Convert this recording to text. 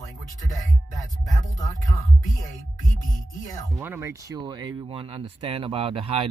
Language today. That's Babbel.com. B-A-B-B-E-L. You want to make sure everyone understand about the high.